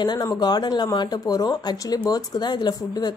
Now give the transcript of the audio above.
ஏன்னா நம்ம கார்டனில் மாட்ட போகிறோம். ஆக்சுவலி பேர்ட்ஸ்க்கு தான் இதில் ஃபுட்டு.